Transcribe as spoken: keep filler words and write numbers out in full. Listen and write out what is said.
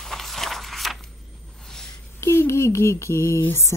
Gee, gee, gee, geese.